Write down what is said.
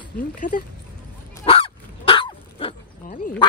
응, 가자. 아니.